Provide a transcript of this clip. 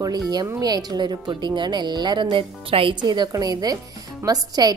Yummy ആയിട്ടുള്ളൊരു പുഡിങ്ങാണ്. എല്ലാവരും ഒന്ന് ട്രൈ ചെയ്ത് നോക്കണം. ഇത് മസ്റ്റായിട്ട്.